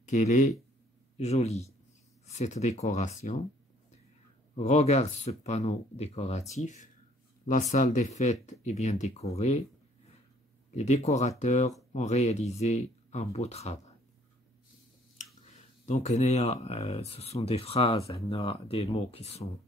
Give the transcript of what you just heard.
Qu'elle est jolie, cette décoration. Regarde ce panneau décoratif. La salle des fêtes est bien décorée. Les décorateurs ont réalisé un beau travail. Donc, هنايا ce sont des phrases, عندنا des mots qui sont.